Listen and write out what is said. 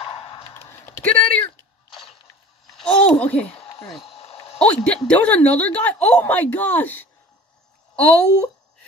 Get out of here! Oh, okay. Alright. Oh, wait, there was another guy? Oh my gosh! Oh.